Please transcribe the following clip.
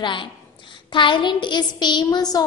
Rai. Thailand is famous.